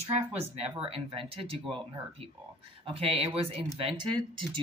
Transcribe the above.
Witchcraft was never invented to go out and hurt people. Okay, it was invented to do